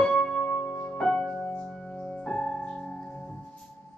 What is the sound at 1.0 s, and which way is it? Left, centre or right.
Music, centre.